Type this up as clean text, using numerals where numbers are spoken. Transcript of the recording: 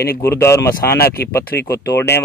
यानी गुर्दा और मसाना की पथरी को तोड़ने।